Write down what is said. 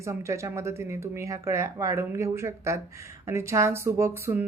चमच्याच्या मदतीने तुम्ही ह्या कळ्या वाढवून घेऊ शकतात आणि छान सुबक सुंदर.